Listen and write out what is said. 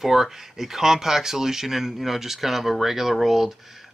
For a compact solution and, you know, just kind of a regular old